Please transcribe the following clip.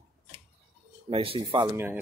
Make sure you follow me on